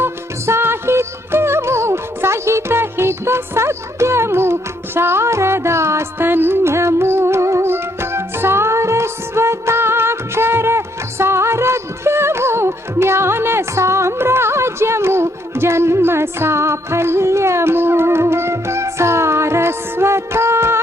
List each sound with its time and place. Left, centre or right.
0.0 s music: right